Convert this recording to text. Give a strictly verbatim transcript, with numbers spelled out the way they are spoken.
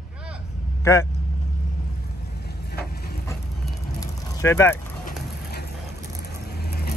Yes. Okay. Straight back.